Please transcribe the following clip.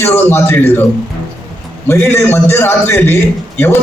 ಒಂದು ಮಾತು ಹೇಳಿದ್ರು, ಮಹಿಳೆ ಮಧ್ಯರಾತ್ರಿಯಲ್ಲಿ.